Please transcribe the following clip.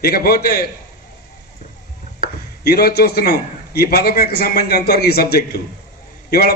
ఇకపోతే ఈరోజు చూస్తున్నాం ఈ పథకానికి సంబంధించినంతవరకు ఈ సబ్జెక్టు. ఇవాళ.